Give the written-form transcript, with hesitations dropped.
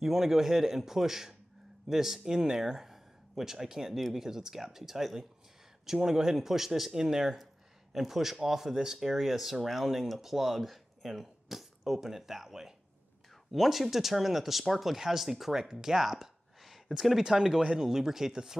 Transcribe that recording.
You want to go ahead and push this in there, which I can't do because it's gapped too tightly. But you want to go ahead and push this in there and push off of this area surrounding the plug and open it that way. Once you've determined that the spark plug has the correct gap, it's going to be time to go ahead and lubricate the